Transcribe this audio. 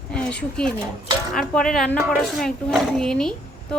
শুকিয়ে নিই, আর পরে রান্না করার সময় একটুখানি ধুয়ে নিই। তো।